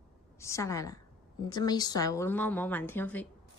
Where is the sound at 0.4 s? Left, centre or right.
Centre.